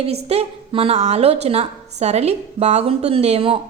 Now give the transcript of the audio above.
సేవిస్తే మన ఆలోచనా సరళి బాగుంటుందేమో!